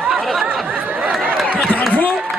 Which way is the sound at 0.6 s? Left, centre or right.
Right.